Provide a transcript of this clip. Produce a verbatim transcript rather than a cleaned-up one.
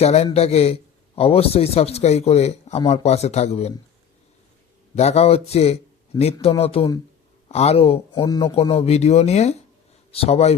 চ্যানেলটাকে অবশ্যই সাবস্ক্রাইব করে আমার পাশে থাকবেন। দেখা হচ্ছে নিত্য নতুন আরও অন্য কোনো ভিডিও নিয়ে। সবাই।